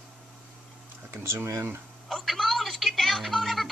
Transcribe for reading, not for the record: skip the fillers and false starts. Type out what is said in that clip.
I can zoom in. Oh, come on, let's get down. Come on, everybody.